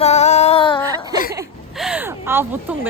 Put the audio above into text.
아, 보통.